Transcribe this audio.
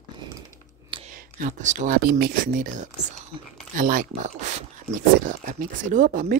Out the store, I be mixing it up. So I like both. I mix it up. I mix it up. I mix.